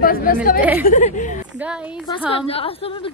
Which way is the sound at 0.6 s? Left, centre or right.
Centre.